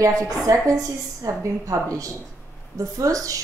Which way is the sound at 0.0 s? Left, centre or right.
Right.